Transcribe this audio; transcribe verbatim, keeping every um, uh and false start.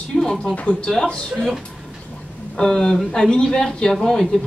En tant qu'auteur sur euh, un univers qui avant était